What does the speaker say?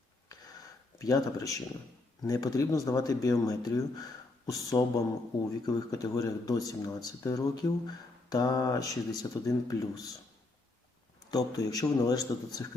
П'ята причина. Не потрібно здавати біометрію особам у вікових категоріях до 17 років та 61+. Тобто, якщо ви належите до цих